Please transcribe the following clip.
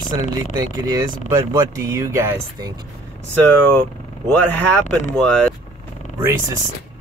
Personally think it is, but what do you guys think? So, what happened was racist.